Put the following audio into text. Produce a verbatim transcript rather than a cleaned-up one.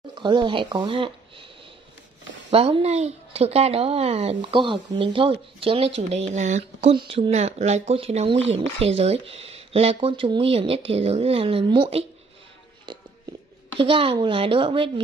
Có lời hay có hại. Và hôm nay, thực ra đó là câu hỏi của mình thôi. Chứ hôm nay chủ đề là côn trùng nào, loài côn trùng nào nguy hiểm nhất thế giới. Loài côn trùng nguy hiểm nhất thế giới là loài muỗi. Thực ra một loài đứa biết.